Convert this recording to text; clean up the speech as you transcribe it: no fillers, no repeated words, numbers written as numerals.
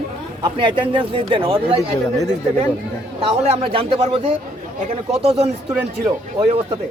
আপনি attendance list দেন, online attendance দেন, তাহলে আমরা জানতে পারবো যে এখানে কতজন স্টুডেন্ট ছিল ওই অবস্থাতে।